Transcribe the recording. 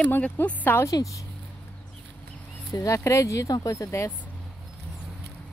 Manga com sal, gente. Vocês acreditam uma coisa dessa?